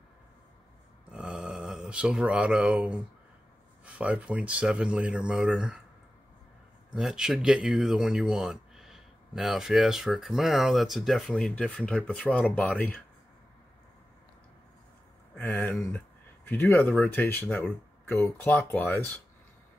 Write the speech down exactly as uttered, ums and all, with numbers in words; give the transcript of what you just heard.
Uh, Silverado five point seven liter motor. And that should get you the one you want. Now, if you ask for a Camaro, that's a definitely different type of throttle body. And if you do have the rotation, that would go clockwise.